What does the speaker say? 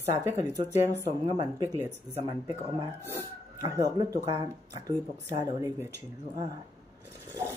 Sa vek ani chu cheng 50 man pek leh 100 man pek a awm a, a hlawk lutuk a, a tui bawk sia lo lei ve thin ru a.